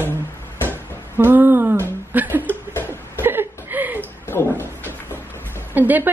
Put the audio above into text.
Oh. Hindi,